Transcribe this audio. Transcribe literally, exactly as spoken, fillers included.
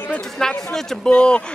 Bitch, it's not snitching, bull.